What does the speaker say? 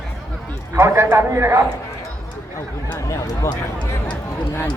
เข้าใจตามนี้นะครับ เอาคุณท่านแล้วหรือว่าคุณท่าน